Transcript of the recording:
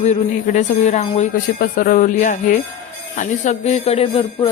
विरूने इकडे सगळी रांगोळी कशी पसरवली आहे आणि सगळीकडे भरपूर.